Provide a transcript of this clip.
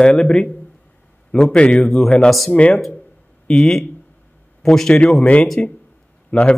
Célebre no período do Renascimento e, posteriormente, na